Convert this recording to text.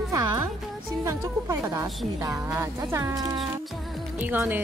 신상 초코파이가 나왔습니다. 짜잔. 이거는